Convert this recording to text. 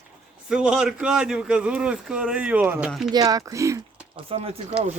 Село Аркадівка з Гуровського району. Дякую. А саме цікаво, що